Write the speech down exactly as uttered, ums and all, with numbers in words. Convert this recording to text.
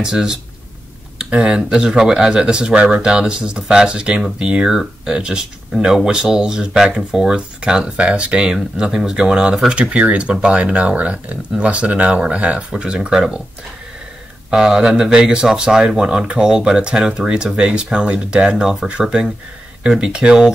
And this is probably as I, this is where I wrote down, this is the fastest game of the year. Uh, just no whistles, just back and forth, kind of fast game. Nothing was going on. The first two periods went by in an hour and a, in less than an hour and a half, which was incredible. Uh, then the Vegas offside went uncalled, but at ten oh three, it's a Vegas penalty to Dadonov for tripping. It would be killed.